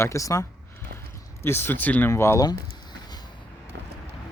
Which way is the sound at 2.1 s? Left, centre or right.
Left.